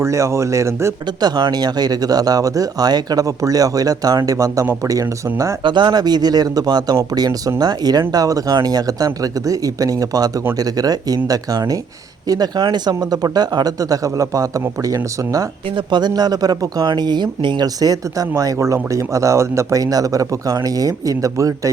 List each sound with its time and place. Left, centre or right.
0.0 s speech: right
1.2 s speech: right
5.7 s speech: right
12.3 s speech: right
15.9 s speech: right